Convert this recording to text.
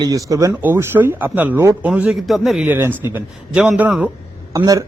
Use করবেন, অবশ্যই আপনার লোড অনুযায়ী কিন্তু আপনি রিলে রেঞ্জ নেবেন। যেমন ধরুন আপনার